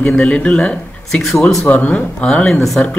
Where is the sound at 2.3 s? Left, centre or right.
Left.